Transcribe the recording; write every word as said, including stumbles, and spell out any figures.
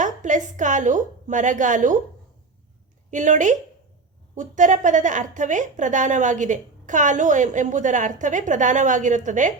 Plus ಕಾಲು ಮರಗಾಲು. ಇಲ್ಲಿ ನೋಡಿ, ಉತ್ತರ ಪದದ ಅರ್ಥವೇ ಪ್ರಧಾನವಾಗಿದೆ. ಕಾಲು ಎಂಬುದರ ಅರ್ಥವೇ ಪ್ರಧಾನವಾಗಿರುತ್ತದೆ.